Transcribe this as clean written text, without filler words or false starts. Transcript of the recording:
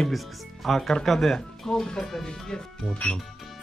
Hibiscus. А каркаде? Gold karkade, yes. Вот он.